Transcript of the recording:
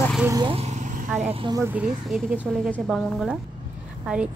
Area আর 1 নম্বর bridge, এদিকে চলে গেছে বামনগোলা। আর